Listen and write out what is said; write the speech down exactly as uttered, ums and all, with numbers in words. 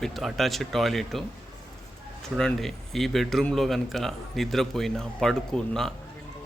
With attached toilet. చూడండి, ఈ బెడ్రూమ్లో కనుక నిద్రపోయినా, పడుకున్నా.